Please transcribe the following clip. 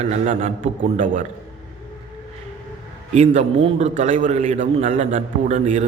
நல்ல நட்பு கொண்டவர். இந்த மூன்று தலைவர்களிடம் நல்ல நட்புடன்.